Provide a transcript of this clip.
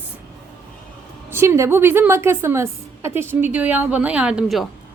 Şimdi bu bizim makasımız. Ateş'im, videoyu al, bana yardımcı ol.